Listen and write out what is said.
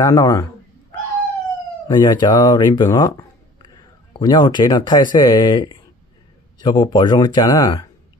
Nó nè, nó giờ cho riêng bừng á của nhau chế là thay xe cho bộ bỏ rong cha nè.